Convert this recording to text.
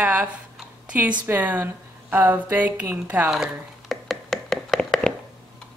Half teaspoon of baking powder.